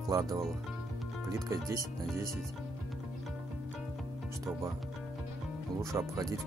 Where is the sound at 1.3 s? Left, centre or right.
Centre.